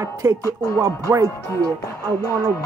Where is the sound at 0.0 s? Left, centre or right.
Right.